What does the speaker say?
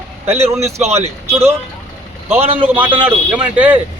తల్లి రుణం తీసుకోవాలి. చూడు, భవానందులు ఒక మాట అన్నాడు, ఏమంటే